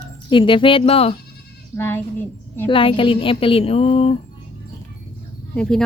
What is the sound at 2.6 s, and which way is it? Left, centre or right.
A woman's voice, left.